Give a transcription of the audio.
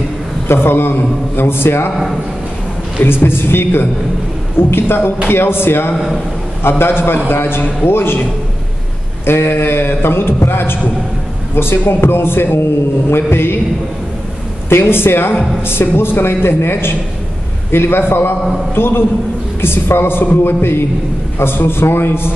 Está falando é um CA, ele especifica o que é o CA, a data de validade. Hoje está muito prático. Você comprou um EPI, tem um CA, você busca na internet, ele vai falar tudo que se fala sobre o EPI, as funções.